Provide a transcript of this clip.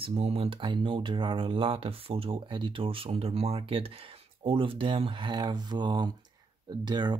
Moment, I know there are a lot of photo editors on the market. All of them have their